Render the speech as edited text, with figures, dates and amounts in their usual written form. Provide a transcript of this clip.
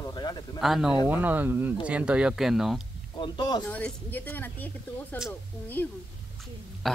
Los regale primero. Ah, no, uno siento yo que no. Con dos. No, yo tuve una tía que tuvo solo un hijo. Sí.